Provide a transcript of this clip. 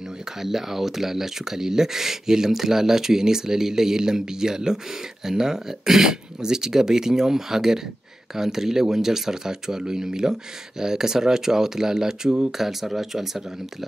ነው። ካለ አዎ ትላላችሁ፣ ከሌለ የለም ትላላችሁ። የኔ ስለሌለ የለም ብያለሁ። እና እዚች ጋር በየትኛውም ሀገር country ላይ ወንጀል ሰርታችኋል ወይ ነው የሚለው። ከሰራችሁ አዎ ትላላችሁ፣ ካልሰራችሁ አልሰራንም ትላላችሁ።